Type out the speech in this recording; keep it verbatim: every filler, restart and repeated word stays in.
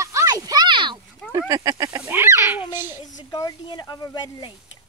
I pow! A beautiful woman is the guardian of a red lake.